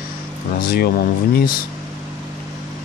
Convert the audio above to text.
Разъемом вниз.